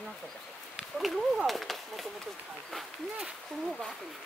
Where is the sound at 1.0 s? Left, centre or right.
Centre.